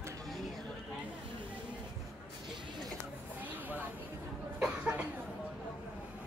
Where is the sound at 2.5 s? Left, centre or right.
Centre.